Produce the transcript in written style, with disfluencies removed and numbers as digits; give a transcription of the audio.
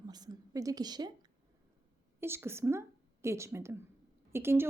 Ve dikişi iç kısmına geçmedim. İkinci.